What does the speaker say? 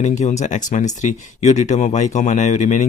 के हुन्छ? X minus 3। यो दुईटामा y common आयो, रिमेनिङ।